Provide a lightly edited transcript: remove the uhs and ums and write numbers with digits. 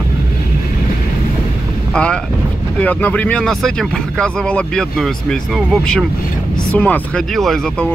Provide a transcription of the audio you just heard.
А одновременно с этим показывала бедную смесь. Ну, в общем, с ума сходила из-за того,